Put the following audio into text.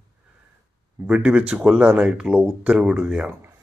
വെടിവെച്ച് കൊല്ലാനായിട്ടുള്ള ഉത്തരവിടുകയാണ്.